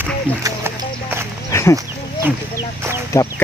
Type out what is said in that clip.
จับ